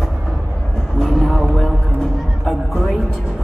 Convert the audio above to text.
We now welcome a great